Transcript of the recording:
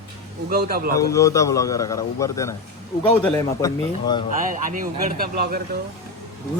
उगवता ब्लॉगर. उगवता ब्लॉगर करा, उभरते नाही. उगावतलंय मग पण मी. होय. आणि उघडता ब्लॉगर तो.